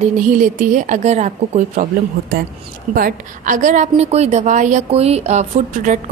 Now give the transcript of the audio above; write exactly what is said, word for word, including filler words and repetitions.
नहीं लेती है अगर आपको कोई प्रॉब्लम होता है। बट अगर आपने कोई दवा या कोई फूड प्रोडक्ट।